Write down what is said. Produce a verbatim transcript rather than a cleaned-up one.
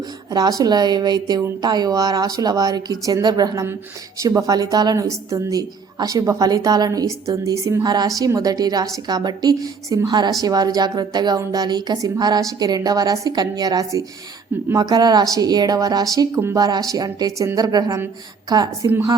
రాశులు ఏవైతే ఉంటాయో ఆ రాశుల వారికి చంద్రగ్రహణం శుభ ఫలితాలను ఇస్తుంది, అశుభ ఫలితాలను ఇస్తుంది. సింహరాశి మొదటి రాశి కాబట్టి సింహరాశి వారు జాగ్రత్తగా ఉండాలి. ఇక సింహరాశికి రెండవ రాశి కన్యా రాశి, మకర రాశి ఏడవ రాశి, కుంభరాశి. అంటే చంద్రగ్రహణం క సింహ.